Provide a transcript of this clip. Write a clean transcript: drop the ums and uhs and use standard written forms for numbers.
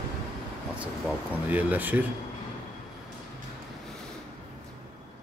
Açıq balkonu yerləşir.